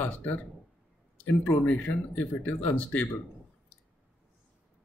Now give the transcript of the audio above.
Plaster in pronation if it is unstable.